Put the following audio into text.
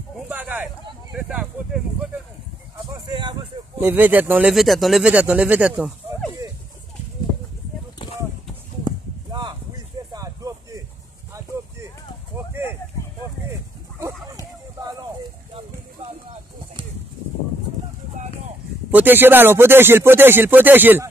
Bon bagay. Se sa, kote nou, kote nou. Avanse, avanse. Leve tèt nou, leve tèt nou, leve tèt nou, leve tèt nou. Ok. La, wi, se sa, do pye. A do pye. Ok, ok. Tout moun ki gen balon, y ap mennen balon a do pye. Tout moun ki gen balon. Pwoteje balon, pwoteje l, pwoteje l, pwoteje l.